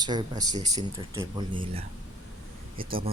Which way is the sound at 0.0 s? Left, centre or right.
Centre.